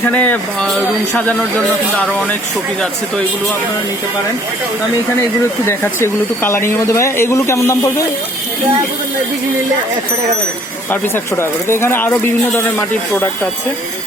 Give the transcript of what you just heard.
এখানে রুম সাজানোর জন্য কিন্তু আরো অনেক শোপিস আছে, তো এগুলো আপনারা নিতে পারেন। তো আমি এখানে এগুলো একটু দেখাচ্ছি, এগুলো একটু কালারিং এর মধ্যে। ভাই, এগুলো কেমন দাম পড়বে? পার পিস 100 টাকা করে। তো এখানে আরো বিভিন্ন ধরনের মাটির প্রোডাক্ট আছে।